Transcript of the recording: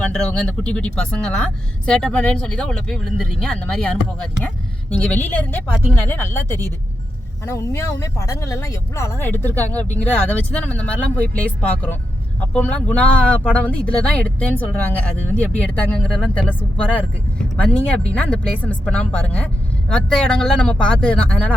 பண்ணுறவங்க, இந்த குட்டி குட்டி பசங்கெல்லாம் சேட்டை பண்ணுறேன்னு சொல்லி தான் உள்ளே போய் விழுந்துடுறீங்க. அந்த மாதிரி யாரும் போகாதீங்க. நீங்கள் வெளியில இருந்தே பார்த்தீங்கனாலே நல்லா தெரியுது. ஆனால் உண்மையாகவுமே படங்கள் எல்லாம் எவ்வளோ அழகாக எடுத்திருக்காங்க அப்படிங்கிற அதை வச்சு தான் நம்ம இந்த மாதிரிலாம் போய் பிளேஸ் பார்க்குறோம். அப்போம்லாம் குணா படம் வந்து இதில் தான் எடுத்தேன்னு சொல்கிறாங்க. அது வந்து எப்படி எடுத்தாங்கங்கிறதெல்லாம் தெரியல. சூப்பராக இருக்குது. வந்தீங்க அப்படின்னா அந்த பிளேஸை மிஸ் பண்ணாமல் பாருங்கள். மற்ற இடங்கள்லாம் நம்ம பார்த்தது தான். அதனால்.